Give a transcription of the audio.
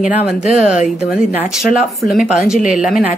வந்து இது வந்து நேச்சுரலா ஃபுல்லுமே பதஞ்சலி எல்லாமே.